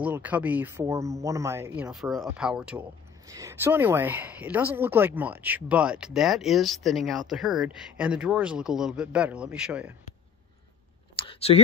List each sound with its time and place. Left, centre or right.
0.0 s speech: centre
11.1 s clicking: centre